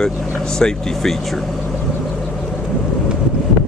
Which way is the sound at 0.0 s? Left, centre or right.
Centre.